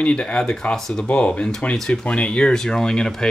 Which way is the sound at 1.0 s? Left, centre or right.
Left.